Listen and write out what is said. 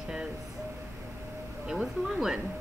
Because it was a long one.